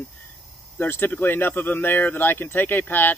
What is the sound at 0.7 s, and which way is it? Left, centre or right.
Speech, left.